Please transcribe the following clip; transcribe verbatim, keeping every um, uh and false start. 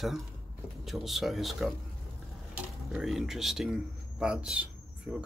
Which also has got very interesting buds. If you look